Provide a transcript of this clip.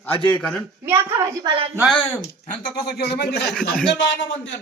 अजय कारण. मी अख्खा भाजीपाला आणला. नाही, ह्यांचं कसं केलं माहिती का? समजेल आणा म्हणते.